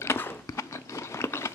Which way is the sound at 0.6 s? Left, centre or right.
Left.